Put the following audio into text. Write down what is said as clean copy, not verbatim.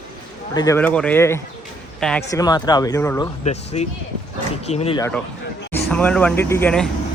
ഇവിടെ ഇതേപോലെ കുറേ ടാക്സികൾ മാത്രമേ അവൈലബിൾ ഉള്ളൂ. ബസ് സിക്കിമിലില്ല കേട്ടോ. നമുക്ക് വണ്ടി ഇട്ടിരിക്കുകയാണ്.